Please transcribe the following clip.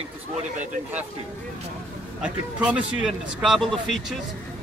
This water if they didn't have to. I could promise you and describe all the features.